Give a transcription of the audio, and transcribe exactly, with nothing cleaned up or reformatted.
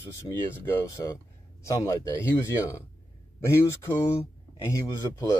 Was some years ago, so something like that. He was young, but he was cool, and he was a plug.